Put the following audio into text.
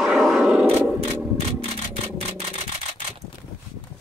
(no speech)